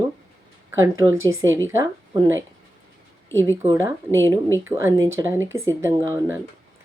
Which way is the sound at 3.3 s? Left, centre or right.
Centre.